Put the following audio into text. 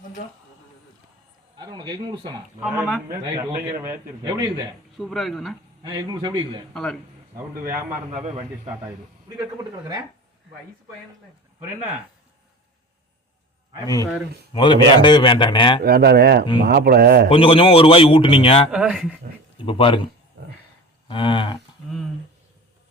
யாரும் உனக்கு egg noodles தானா? ஆமாண்ணா. Right, okay. எப்படி இருக்குது? சூப்பராக இருக்குதுண்ணா. எக் நூடுல்ஸ் எப்படி இருக்குது? நல்லா இருக்கு. சவுண்டு வேகமாக இருந்தாவே வண்டி ஸ்டார்ட் ஆயிடும். இப்படி வெக்கப்பட்டு கிடக்குறேன். வயசு பையன் இல்லை. அப்புறம் என்ன? முதல்ல வேண்டவே வேண்டானே. வேண்டானே மாப்பிள. கொஞ்சம் கொஞ்சமா ஒரு வாய் ஊட்டுனீங்க. இப்போ பாருங்க. ஆ. ம்.